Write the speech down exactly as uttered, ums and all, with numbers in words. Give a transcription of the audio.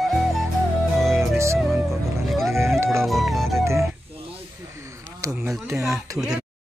और अभी सामान पापा लाने के लिए गए हैं, थोड़ा और ला देते हैं, तो मिलते हैं थोड़ी देर।